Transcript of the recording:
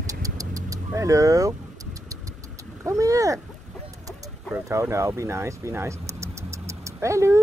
Hello. Come here. Crypto, no, be nice, be nice. Hello.